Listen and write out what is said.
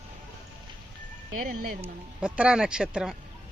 పేరు లేదు మనం. ఉత్తరా నక్షత్రం.